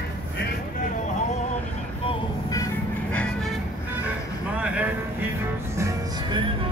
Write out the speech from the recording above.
Ain't got a home in the cold. My head keeps spinning.